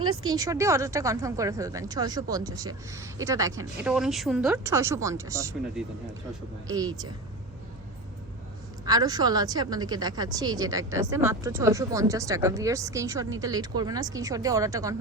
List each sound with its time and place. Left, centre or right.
0.0 s a woman's voice: right
0.3 s speech: centre
8.8 s speech: centre